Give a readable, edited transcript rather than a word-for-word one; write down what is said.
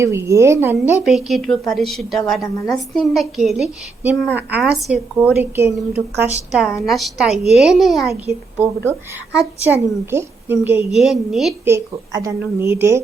ನೀವು ಏನನ್ನೇ ಬೇಕಿದ್ರೂ ಪರಿಶುದ್ಧವಾದ ಮನಸ್ಸಿನಿಂದ ಕೇಳಿ. ನಿಮ್ಮ ಆಸೆ, ಕೋರಿಕೆ, ನಿಮ್ಮದು ಕಷ್ಟ ನಷ್ಟ ಏನೇ ಆಗಿರಬಹುದು, ಅಜ್ಜ ನಿಮಗೆ ಏನು ನೀಡಬೇಕು ಅದನ್ನು ನೀಡೇ.